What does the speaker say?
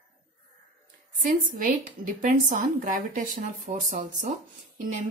Since weight depends on gravitational force also, in